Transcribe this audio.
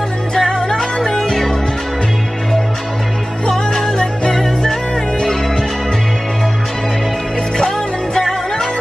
Down on me, water like misery. It's coming down on.